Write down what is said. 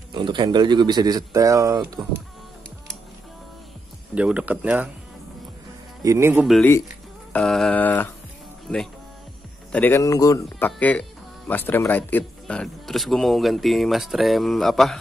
Untuk handle juga bisa disetel tuh jauh dekatnya. Ini gue beli nih, tadi kan gue pakai Mastrem Ride It. Nah, terus gue mau ganti Mastrem apa?